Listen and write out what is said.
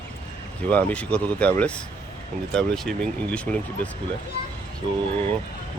जेव्हा आम्ही शिकत होतो त्यावेळेस, म्हणजे त्यावेळेसची इंग्लिश मिडियमची बेस्ट स्कूल आहे. सो.